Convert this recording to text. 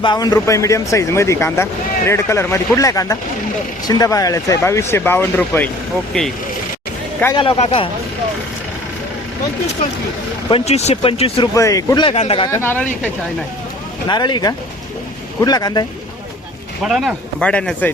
52 रुपये medium size मध्ये कांदा, रेड कलर मध्ये. कुठला आहे कांदा? शिंदाबाळ्याचा आहे. 2252 रुपये. ओके. काय झालं हो काका? 2525 रुपये. कुठला आहे कांदा काका? नारळी काय नाही. नारळी का? कुठला कांदा आहे? बडा ना. भाड्याण्याचा आहे.